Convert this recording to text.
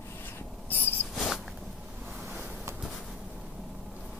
(no speech)